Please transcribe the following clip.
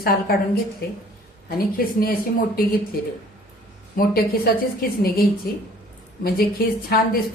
साल काढून घेतले आणि खिसणी अशी मोठी घेतलेली, मोठ्या खिसाचीच खिसणी घ्यायची, म्हणजे खीस छान दिसतो.